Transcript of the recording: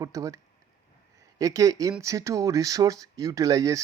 করতে পারি। একে in situ resource utilisation.